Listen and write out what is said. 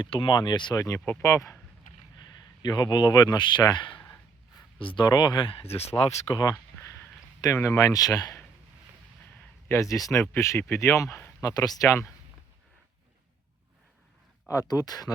Туман я сьогодні попав. Його було видно ще з дороги, зі Славського. Тим не менше, я здійснив піший підйом на Тростян. А тут на